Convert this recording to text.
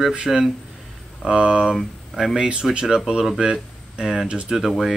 Description. I may switch it up a little bit and just do the way